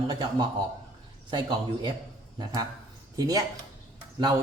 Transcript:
มันก็จะมาออกไส้กรอง UF นะครับ ทีเนี้ย เรา